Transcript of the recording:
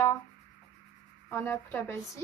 Là, on a plat basique.